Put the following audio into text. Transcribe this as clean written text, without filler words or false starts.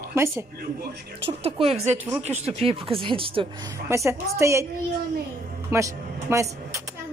Мася, что такое взять в руки, чтобы ей показать, что... Мася, стоять! Маш, Мась.